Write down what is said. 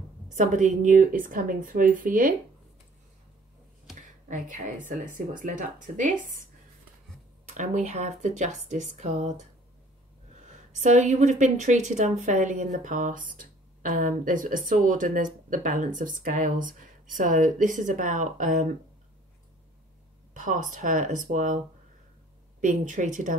Somebody new is coming through for you. Okay, so let's see what's led up to this. And we have the Justice card. So you would have been treated unfairly in the past. There's a sword and there's the balance of scales. So this is about past hurt as well, being treated